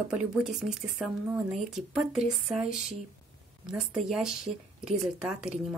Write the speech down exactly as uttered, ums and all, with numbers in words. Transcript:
Полюбуйтесь вместе со мной на эти потрясающие, настоящие результаты реанимации.